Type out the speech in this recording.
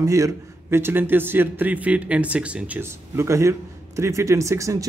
Here, which length is here 3 feet and 6 inches. Look here, 3 feet and 6 inches.